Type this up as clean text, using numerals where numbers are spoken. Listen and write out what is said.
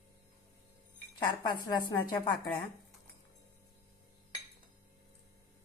4-5 लसणाच्या पाकळ्या.